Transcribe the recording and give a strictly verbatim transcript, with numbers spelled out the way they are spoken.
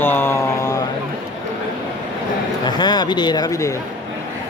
ก่อน อ่าฮะพี่เดนะครับพี่เด